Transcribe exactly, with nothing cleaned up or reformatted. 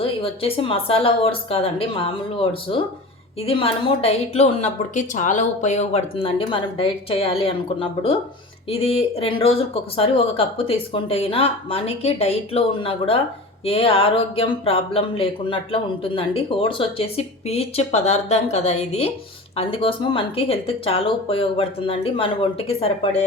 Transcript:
ఇవి వచ్చేసి మసాలా ఓట్స్ కాదండి, మామూలు ఓట్స్. ఇది మనము డైట్లో ఉన్నప్పటికీ చాలా ఉపయోగపడుతుందండి. మనం డైట్ చేయాలి అనుకున్నప్పుడు ఇది రెండు రోజులకు ఒకసారి ఒక కప్పు తీసుకుంటే అయినా మనకి డైట్లో ఉన్నా కూడా ఏ ఆరోగ్యం ప్రాబ్లం లేకున్నట్లు ఉంటుందండి. ఓట్స్ వచ్చేసి పీచు పదార్థం కదా ఇది, అందుకోసము మనకి హెల్త్కి చాలా ఉపయోగపడుతుందండి. మన ఒంటికి సరిపడే.